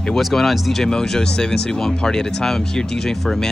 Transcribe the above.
Hey, what's going on? It's DJ Mojo, saving the city one party at a time. I'm here DJing for Amanda.